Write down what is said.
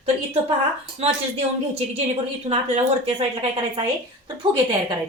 तर इथं पहा, नॉचेस देऊन घ्यायचे की जेणेकरून इथून आपल्याला वरच्या साईडला काय करायचं आहे, तर फुगे तयार करायचे.